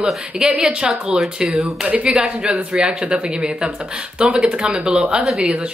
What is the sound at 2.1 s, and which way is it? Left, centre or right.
A woman's voice, centre.